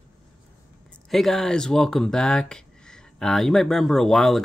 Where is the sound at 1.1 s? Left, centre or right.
Centre.